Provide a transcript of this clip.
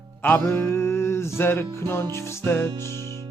Aby zerknąć wstecz.